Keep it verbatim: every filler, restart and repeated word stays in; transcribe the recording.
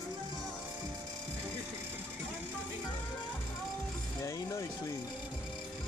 Yeah, you know he clean.